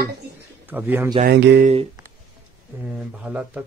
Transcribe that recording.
तो अभी हम जाएंगे भाला तक।